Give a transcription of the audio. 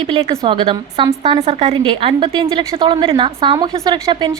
ലേക്ക് സ്വാഗതം. സംസ്ഥാന സർക്കാരിന്റെ 55 ലക്ഷത്തോളം വരുന്ന സാമൂഹ്യ സുരക്ഷാ പെൻഷൻ.